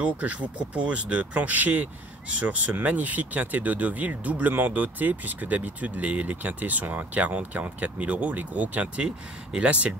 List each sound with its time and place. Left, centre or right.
0.0 s speech: right
2.2 s speech: right
6.6 s speech: right